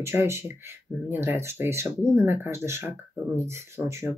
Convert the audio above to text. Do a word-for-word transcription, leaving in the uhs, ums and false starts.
Обучающие. Мне нравится, что есть шаблоны на каждый шаг. Мне действительно очень удобно.